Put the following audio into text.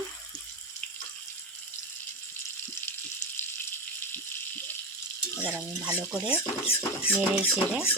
এবার আমি ভালো করে নেড়ে চেড়ে।